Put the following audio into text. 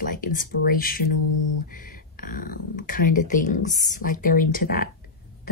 Like inspirational kind of things. Like they're into that.